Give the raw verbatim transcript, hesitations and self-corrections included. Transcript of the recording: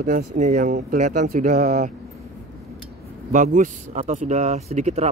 Ini yang kelihatan sudah bagus atau sudah sedikit.